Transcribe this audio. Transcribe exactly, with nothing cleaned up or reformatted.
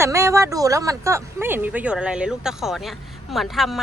แต่แม่ว่าดูแล้วมันก็ไม่เห็นมีประโยชน์อะไรเลยลูกตะขอเนี่ยเหมือนทำมา